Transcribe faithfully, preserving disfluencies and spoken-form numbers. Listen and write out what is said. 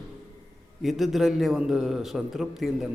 ಇದ್ದಿದ್ದರಲ್ಲೇ ಒಂದು ಸಂತೃಪ್ತಿಯಿಂದ.